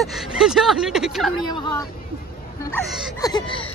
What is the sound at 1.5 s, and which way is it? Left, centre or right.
Speech, centre.